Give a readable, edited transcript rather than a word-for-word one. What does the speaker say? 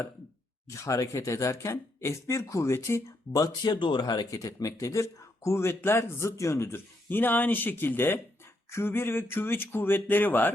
hareket ederken F1 kuvveti batıya doğru hareket etmektedir. Kuvvetler zıt yönlüdür. Yine aynı şekilde Q1 ve Q3 kuvvetleri var.